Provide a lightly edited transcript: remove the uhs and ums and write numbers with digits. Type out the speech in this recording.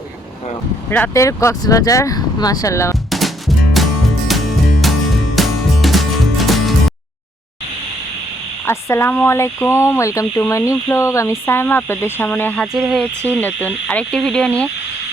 রাতের কক্সবাজার, মাশাআল্লাহ। আসসালামু আলাইকুম, welcome to my new vlog. আমি সাইমা আপনাদের সামনে হাজির হয়েছি নতুন আরেকটি ভিডিও নিয়ে।